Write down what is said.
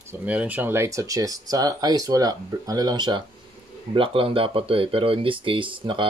So, meron siyang light sa chest. Sa eyes, wala. Ano lang siya. Black lang dapat to eh. Pero in this case, naka